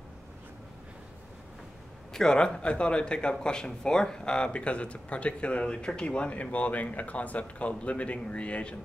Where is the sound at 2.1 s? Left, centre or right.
Centre.